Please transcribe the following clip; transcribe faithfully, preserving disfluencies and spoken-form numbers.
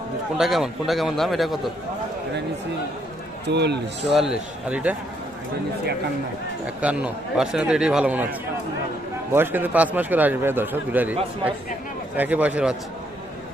কোনটা কেমন, কোনটা কেমন দাম? এটা কত? এটা নিচ্ছি চল্লিশ। চুয়াল্লিশ। আর এটা? এটা নিচ্ছি একান্ন। একান্ন। পার্সেন্ট তো এটাই ভালো মনে হচ্ছে। বয়স কিন্তু পাঁচ মাস করে আসবে দর্শক, দুটারই এক- একই বয়সের বাচ্চা।